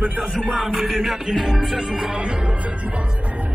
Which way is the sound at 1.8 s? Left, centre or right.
Centre.